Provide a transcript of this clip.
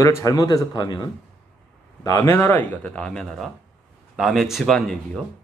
이거를 잘못 해석하면 남의 나라 얘기 같아. 남의 나라. 남의 집안 얘기요.